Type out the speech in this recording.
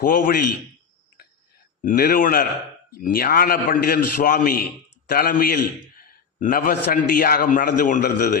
கோவிலில் நிறுவனர் ஞான பண்டிதன் சுவாமி தலைமையில் நவசண்டி யாகம் நடந்து கொண்டிருந்தது.